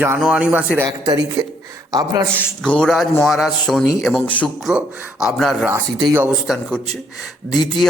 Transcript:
জানুয়ারি মাসের 1 তারিখে আপনার গ্রহরাজ মহারাজ শনি এবং শুক্র আপনার রাশিতেই অবস্থান করছে। দ্বিতীয়।